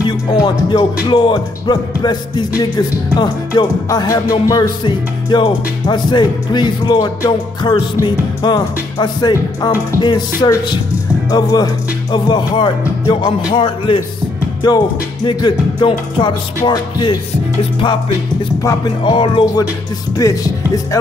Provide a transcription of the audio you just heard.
You on, yo, Lord, bless these niggas. Yo, I have no mercy. Yo, I say, please, Lord, don't curse me. I say, I'm in search of a heart. Yo, I'm heartless. Yo, nigga, don't try to spark this. It's popping all over this bitch. It's